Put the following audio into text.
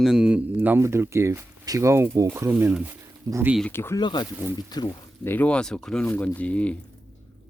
있는 나무들께 비가 오고 그러면은 물이 이렇게 흘러가지고 밑으로 내려와서 그러는 건지.